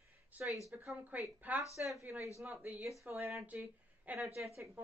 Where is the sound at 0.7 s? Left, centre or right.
Right.